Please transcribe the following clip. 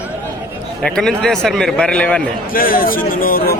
ఎక్కడి నుంచి తెస్తారు మీరు బర్రెలు ఇవన్నీ? సింధనూరు.